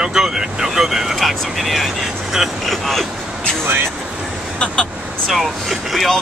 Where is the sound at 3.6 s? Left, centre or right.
Right.